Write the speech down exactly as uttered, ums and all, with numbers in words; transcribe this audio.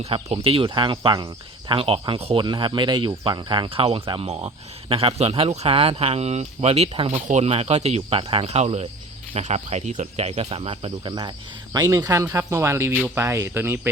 ครับผมจะอยู่ทางฝั่งทางออกพังโคนนะครับ ไม่ได้อยู่ฝั่งทางเข้าวังสามหมอนะครับ ส่วนถ้าลูกค้าทางวลิตทางพังโคนมาก็จะอยู่ปากทางเข้าเลยนะครับ ใครที่สนใจก็สามารถมาดูกันได้ มาอีกหนึ่งคันครับ เมื่อวานรีวิวไปตัวนี้เป็น